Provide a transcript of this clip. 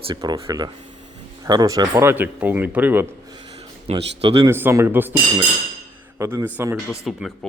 Ці профіля. Хороший апаратик, повний привод. Значить, один із самих доступних.